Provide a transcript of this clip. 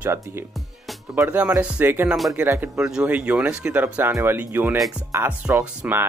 जाती है। तो बढ़ते हैं हमारे सेकंड नंबर के रैकेट पर, जो है योनेक्स की तरफ से आने वाली Yonex Astrox smash.